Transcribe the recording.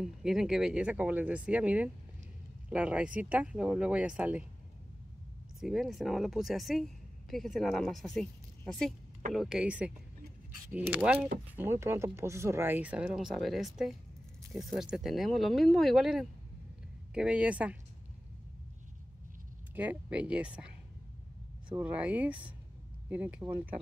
Miren qué belleza, como les decía, miren la raicita, luego, luego ya sale. Si ven, este nada más lo puse así, fíjense nada más así, así es lo que hice. Y igual, muy pronto puso su raíz. A ver, vamos a ver este. Qué suerte tenemos. Lo mismo, igual, miren. Qué belleza. Qué belleza. Su raíz. Miren qué bonita.